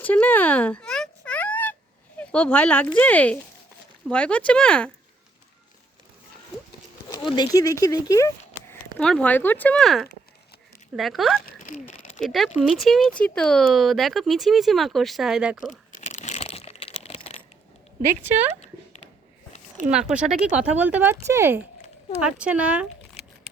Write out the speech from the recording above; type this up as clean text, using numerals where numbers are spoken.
না। ও ভয় লাগছে, ভয় করছে মা। ও দেখি দেখি দেখি, তোমার ভয় করছে মা? দেখো এটা মিছি মিছি তো, দেখো মিছি মিছি মাকড়সা, দেখো, দেখছো? মাকড়সাটা কি কথা বলতে পারছে? পারছে না।